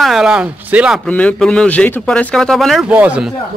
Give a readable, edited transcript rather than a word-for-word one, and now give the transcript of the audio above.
Ela, sei lá, pelo meu jeito, parece que ela tava nervosa, mano.